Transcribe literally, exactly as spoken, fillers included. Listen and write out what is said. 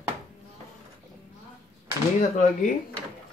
Ini satu lagi.